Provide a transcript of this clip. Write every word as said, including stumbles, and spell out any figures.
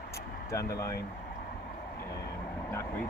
Dandelion, um, knapweed.